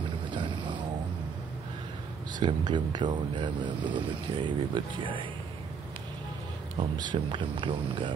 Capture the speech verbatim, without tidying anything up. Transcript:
Om Srim Klim Klom Namo Bhagavatyai Vibhutyai. Om Srim Klim Klom.